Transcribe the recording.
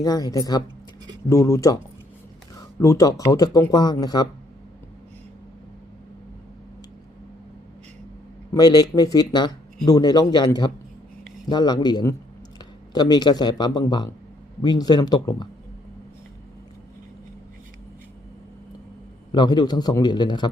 ง่ายๆนะครับ ดูรูเจาะ รูเจาะเขาจะกว้างๆนะครับ ไม่เล็กไม่ฟิตนะ ดูในร่องยันครับ ด้านหลังเหรียญ จะมีกระแสปั๊มบางๆ วิ่งเส้นน้ำตกลงมา เราให้ดูทั้งสองเหรียญเลยนะครับ